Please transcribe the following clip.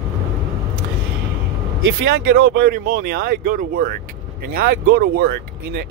If I get up every morning, I go to work, and I go to work in the